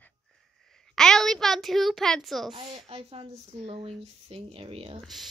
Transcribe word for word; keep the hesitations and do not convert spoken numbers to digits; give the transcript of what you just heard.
I only found two pencils. I, I found this glowing thing area.